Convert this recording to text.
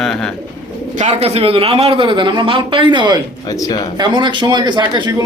হ্যাঁ হ্যাঁ। কার কাছে বেতন আমার দ্বারা দেন, আমরা মাল পাই না ভাই। আচ্ছা। এমন এক সময় গেছে আকাশি।